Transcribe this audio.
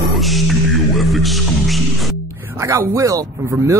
A Studio F exclusive. I got Will from Vermilion.